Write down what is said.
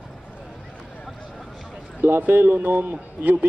La fel, un om iubit.